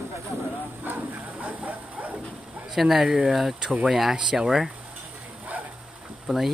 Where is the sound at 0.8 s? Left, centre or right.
Right.